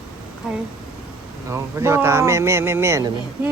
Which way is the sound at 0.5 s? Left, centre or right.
Centre.